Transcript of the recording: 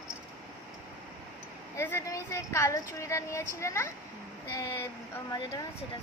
এসে তুমি সে কালো চুড়িটা নিয়েছিলে না, মজাটা সেটা।